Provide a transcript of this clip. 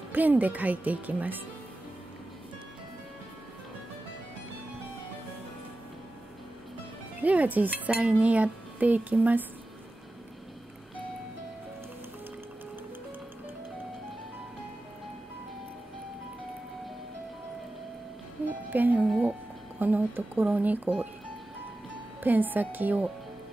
ペンで描いていきます。では実際にやっていきます。ペンをここのところにこうペン先を。